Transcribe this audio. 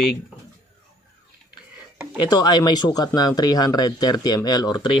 Ito ay may sukat ng 330 ml or 300.